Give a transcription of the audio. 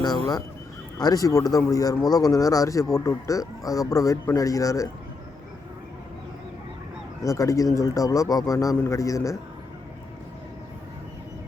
அரிசி போட்டு தான் பிடிக்கிறார். கொஞ்ச நேரம் அரிசியை போட்டு விட்டு அதுக்கப்புறம் வெயிட் பண்ணி அடிக்கிறாரு. இதை கடிக்குதுன்னு சொல்லிட்டாப்புல. பாப்பா என்ன மீன் கடிக்குதுன்னு.